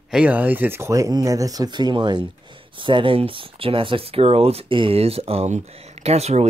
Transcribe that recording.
Hey guys, it's Quentin at 61. 7 Gymnastics Girls is Casserole.